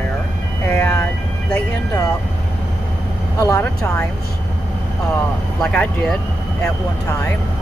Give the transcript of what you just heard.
And they end up, a lot of times, like I did at one time.